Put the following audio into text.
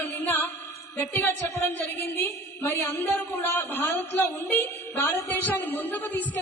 నిన్న గట్టిగా చెప్పడం జరిగింది. మరి అందరూ కూడా భారత్ లో ఉండి భారతదేశాన్ని ముందుకు తీసుకె.